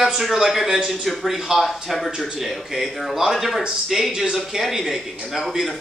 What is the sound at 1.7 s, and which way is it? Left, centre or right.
Speech, centre.